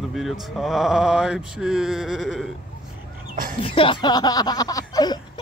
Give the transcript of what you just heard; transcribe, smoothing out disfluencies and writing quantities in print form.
The video type shit.